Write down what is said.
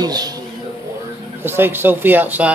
Let's take Sophie outside.